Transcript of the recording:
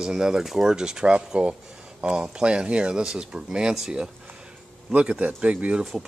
Another gorgeous tropical plant here. This is Brugmansia. Look at that big, beautiful